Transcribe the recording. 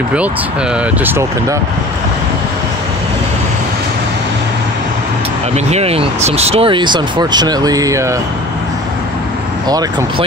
Built, just opened up. I've been hearing some stories, unfortunately, a lot of complaints.